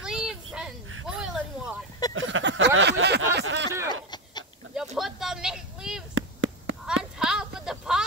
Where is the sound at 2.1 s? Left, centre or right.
Right.